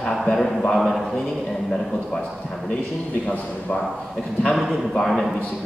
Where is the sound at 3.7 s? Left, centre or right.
Centre.